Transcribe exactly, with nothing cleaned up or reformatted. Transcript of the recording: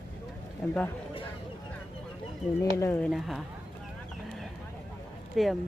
เห็นปะ อยู่นี่เลยนะคะ เตรียม